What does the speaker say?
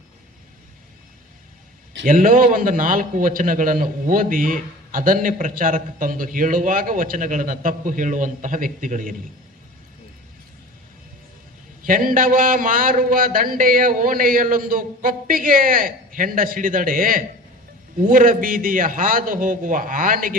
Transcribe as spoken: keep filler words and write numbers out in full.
ಎಲ್ಲೋ ಒಂದು ನಾಲ್ಕು ವಚನಗಳನ್ನು ಓದಿ ಅದನ್ನೇ ಪ್ರಚಾರಕ್ಕೆ ತಂದು ಹೇಳುವಾಗ ವಚನಗಳನ್ನು ತಪ್ಪು ಹೇಳುವಂತಹ ವ್ಯಕ್ತಿಗಳು ಎಲ್ಲಿ? ಹೆಂಡವ ಮಾರುವ ದಂಡೆಯ ಓಣೆಯಲ್ಲೊಂದು ಕೊಪ್ಪಿಗೆ ಹೆಂಡ ಸಿಡಿದಡೆ ಊರ ಬೀದಿಯ ಹಾದು ಹೋಗುವ ಆನೆಗೆ.